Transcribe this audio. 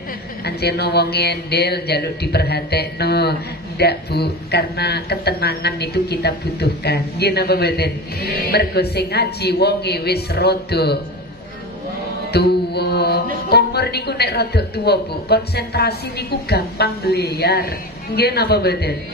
Ancene wong ngendel njaluk diperhatekno. Ndak, Bu, karena ketenangan itu kita butuhkan. Nggih napa mboten? Mergo sing ngaji wonge wis rada tuwa. Umur niku nek rada tuwa, Bu, konsentrasi niku gampang bleyar. Nggih napa mboten?